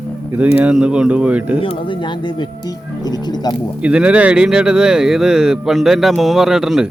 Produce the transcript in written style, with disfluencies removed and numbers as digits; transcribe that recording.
ഇത് ഞാൻ ഇന്ന് കൊണ്ടുപോയിട്ട് ഇനിയുള്ളത് ഞാൻ ഇത് വെട്ടി എനിക്കെടുക്കാൻ പോവാ. ഇതിനൊരു ഐഡിയ ഉണ്ടായിട്ട് ഇത് പണ്ട് എന്റെ അമ്മൂമ്മ പറഞ്ഞിട്ടുണ്ട്.